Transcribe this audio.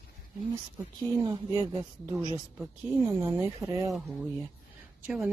І ми спокійно, Вегас дуже спокійно на них реагує. Хоча вони